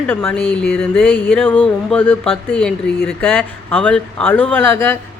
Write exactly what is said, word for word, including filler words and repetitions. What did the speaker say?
மணியிலிருந்து இரவு ஒன்பது பத்து என்று இருக்க அவள் அலுவலக.